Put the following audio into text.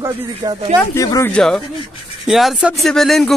अभी दिखाता हूँ कि रुक जाओ यार, सबसे पहले इनको।